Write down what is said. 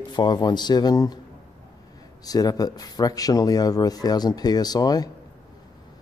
517, set up at fractionally over 1,000 psi.